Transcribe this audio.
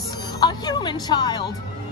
A human child!